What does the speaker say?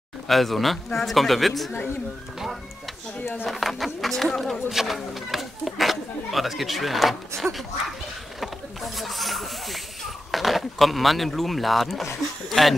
Also, ne? Jetzt kommt der Witz. Oh, das geht schwer. Kommt ein Mann in den Blumenladen.